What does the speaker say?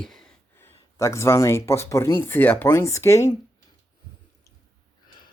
Tak zwanej pospornicy japońskiej.